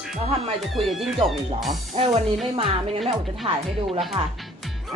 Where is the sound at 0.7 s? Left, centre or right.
Centre.